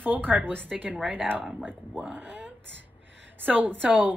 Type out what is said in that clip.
Fool card was sticking right out. I'm like, what? So.